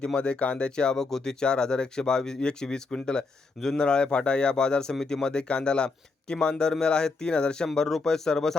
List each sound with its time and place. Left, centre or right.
0.0 s speech: left